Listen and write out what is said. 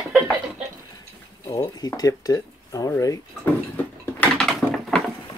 Oh, he tipped it. All right.